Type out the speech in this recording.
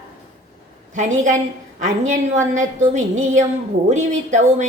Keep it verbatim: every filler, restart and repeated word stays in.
ധനികൻ അന്യൻ വന്നെത്തുമിന്നിയും ഭൂരിവിത്തവുമേ.